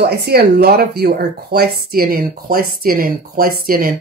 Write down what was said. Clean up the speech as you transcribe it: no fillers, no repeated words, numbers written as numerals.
So I see a lot of you are questioning, questioning, questioning.